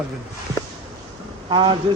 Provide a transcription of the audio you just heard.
পারবেন। আর যদি